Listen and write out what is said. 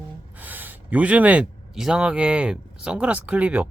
요즘에 이상하게 선글라스 클립이